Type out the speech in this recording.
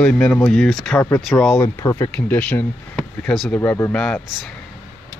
Really minimal use. Carpets are all in perfect condition because of the rubber mats.